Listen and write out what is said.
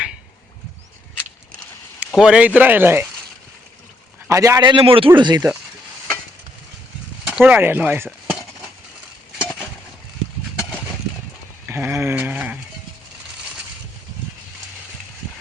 खोऱ्या इथं राहिलाय. आधी आड्यानं मोड थोडंसं इथं, थोडं आड्यानं व्हायचं. हां.